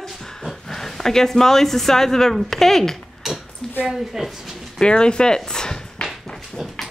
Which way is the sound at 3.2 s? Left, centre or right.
Centre.